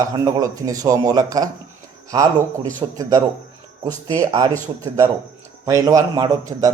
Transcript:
ಹಣ್ಣುಗಳು ತಿನ್ನಿಸುವ ಮೂಲಕ ಹಾಲು ಕುಡಿಸುತ್ತಿದ್ದರು, ಕುಸ್ತಿ ಆಡಿಸುತ್ತಿದ್ದರು, ಪೈಲ್ವಾನ್ ಮಾಡುತ್ತಿದ್ದರು.